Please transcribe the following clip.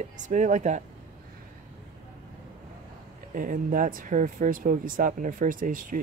Spin it like that. And that's her first Pokestop and her first day street.